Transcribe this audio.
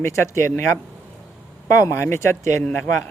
ไม่ชัดเจนนะครับ เป้าหมายไม่ชัดเจนนะครับว่า